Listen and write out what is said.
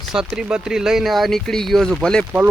છત્રી બત્રી લઈને આ નીકળી ગયો છું, ભલે.